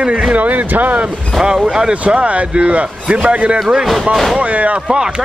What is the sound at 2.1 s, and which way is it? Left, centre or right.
A man's voice, right.